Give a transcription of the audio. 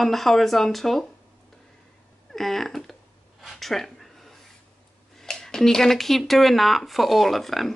On the horizontal and trim. And you're going to keep doing that for all of them.